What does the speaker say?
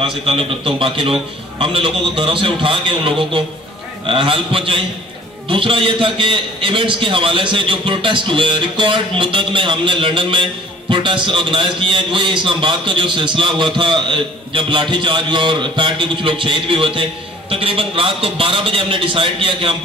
से ताल्लुक़ रखता हूँ, बाकी लोग हमने लोगों को घरों से उठा के उन लोगों को हेल्प पहुँचाई। दूसरा ये था कि इवेंट्स के हवाले से जो प्रोटेस्ट हुए, रिकॉर्ड मुद्दत में हमने लंदन में प्रोटेस्ट ऑर्गेनाइज किए हैं। वही इस्लामाबाद का जो सिलसिला हुआ था, जब लाठी चार्ज हुआ और पैट के कुछ लोग शहीद भी हुए थे, तकरीबन रात को 12 बजे हमने डिसाइड किया कि हम।